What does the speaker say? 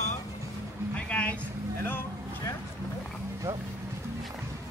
Hi guys. Hello. Yep.